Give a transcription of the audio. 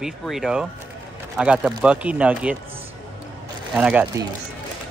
Beef burrito. I got the Bucky Nuggets, and I got these.